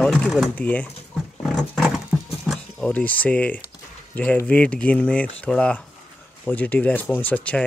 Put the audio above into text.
चावल की बनती है और इससे जो है वेट गेन में थोड़ा पॉजिटिव रेस्पॉन्स अच्छा है।